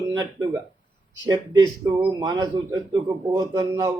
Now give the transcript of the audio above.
ఉన్నట్లుగా శబ్దిస్తూ మనసు చొచ్చుకుపోతున్న.